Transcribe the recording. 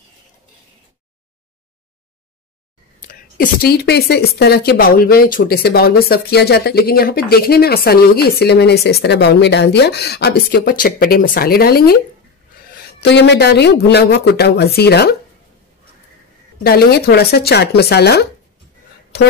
Street पे इसे इस तरह के बाउल में, छोटे से बाउल में सर्व किया जाता है, लेकिन यहाँ पे देखने में आसानी होगी इसीलिए मैंने इसे इस तरह बाउल में डाल दिया। अब इसके ऊपर चटपटे मसाले डालेंगे। तो ये मैं डाल रही हूँ भुना हुआ कुटा हुआ जीरा, डालेंगे थोड़ा सा चाट मसाला, थोड़ा।